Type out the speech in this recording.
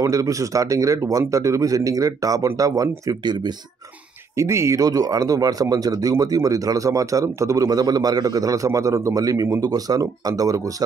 Rupees starting rate, 130 rupees ending rate, top and top 150 rupees. ఇది ఈరోజు Anantapuram market సంబంధించిన దిగుమతి మరియు ధరల సమాచారం. తదుపరి మదనపల్లి మార్కెట్ యొక్క ధరల సమాచారంతో మళ్ళీ మీ ముందుకు వస్తాను. అంతవరకు.